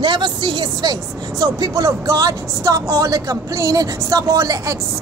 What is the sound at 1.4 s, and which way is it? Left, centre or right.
Speech, right.